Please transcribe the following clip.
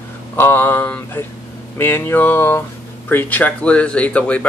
Manual, pre-checklist, 8AA.